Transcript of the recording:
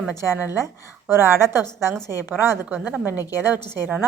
நம்ம சேனலில் ஒரு அடை தோசை தாங்க செய்ய போகிறோம். அதுக்கு வந்து நம்ம இன்றைக்கி எதை வச்சு செய்கிறோன்னா,